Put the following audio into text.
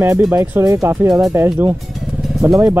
मैं भी बाइक से लेके काफ़ी ज़्यादा अटैच्ड हूँ, मतलब भाई।